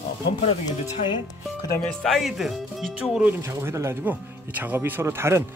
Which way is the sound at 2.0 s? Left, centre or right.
Centre.